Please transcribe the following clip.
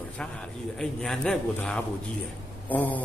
ခြားကြီးတယ်အဲ့ညံတဲ့ကိုတရားပိုကြီးတယ် အော်။